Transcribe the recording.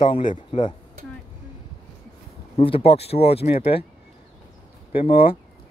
Down, Lib. Look. Right. Move the box towards me a bit. Bit more.